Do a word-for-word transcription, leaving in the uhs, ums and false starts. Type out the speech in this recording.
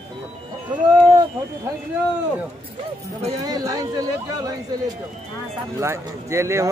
चलो फोटो खींच लो। तो भैया, ये लाइन से ले जाओ, लाइन से ले जाओ। जे ले।